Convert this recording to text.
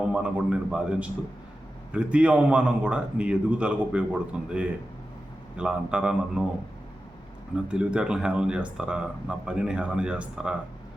అవమానం కూడా నేను బాధించదు. ప్రతి అవమానం కూడా నీ ఎదుగుదలకు ఉపయోగపడుతుంది. ఇలా అంటారా నన్ను? నా తెలివితేటలను హేళన చేస్తారా? నా పనిని హేళన చేస్తారా?